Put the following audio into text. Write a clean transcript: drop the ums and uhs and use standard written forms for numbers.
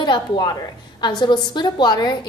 Up water. So it'll split up water.